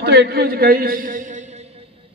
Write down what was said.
તો એટલું જ કહીશ.